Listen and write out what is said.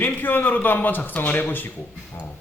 줄임 표현으로도 한번 작성을 해보시고.